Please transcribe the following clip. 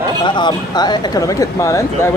Economic hitman, eh?